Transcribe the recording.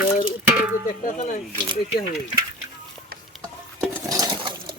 উত্তরে যে একটা আছে না, এটা হবে।